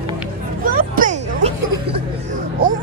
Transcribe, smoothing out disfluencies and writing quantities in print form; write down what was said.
Bam! Oh.